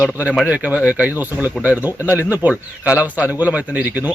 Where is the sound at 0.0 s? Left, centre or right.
Centre.